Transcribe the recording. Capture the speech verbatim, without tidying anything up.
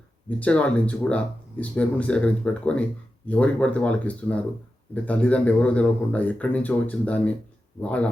బిచ్చగాళ్ళ నుంచి కూడా ఈ స్పెర్మ్ని సేకరించి పెట్టుకొని ఎవరికి పడితే వాళ్ళకి ఇస్తున్నారు. అంటే తల్లిదండ్రులు ఎవరో తెలియకుండా ఎక్కడి నుంచో వచ్చిన దాన్ని వాళ్ళ.